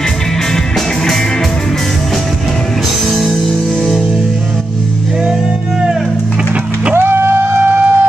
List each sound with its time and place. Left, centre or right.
7.0 s music: right